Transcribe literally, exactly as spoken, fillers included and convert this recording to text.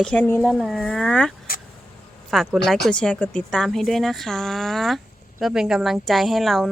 แค่นี้แล้วนะ ฝากกดไลค์ กดแชร์ กดติดตามให้ด้วยนะคะ เพื่อเป็นกำลังใจให้เรา